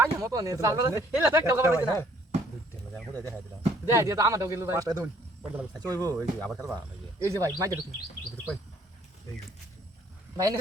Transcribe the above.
মতো নে সালবা এলা একটা খবর হইছে না। দুইটা আমি কোথায় দেখাই দিলাম। দেখ দিয়ে তো আমারটাও গেল ভাই। পাঁচটা দুন। আচ্ছা, ওইবো, এই যে আবার খেলবা এই যে। এই যে ভাই, মাইকে ঢুকুন। এই যে। ভাই।